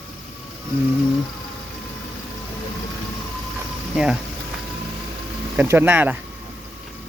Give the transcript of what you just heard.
เนี่ย กันชนหน้าล่ะ